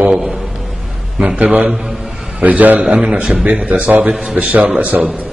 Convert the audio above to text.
من قبل رجال الأمن وشبيحة عصابة بشار الأسد.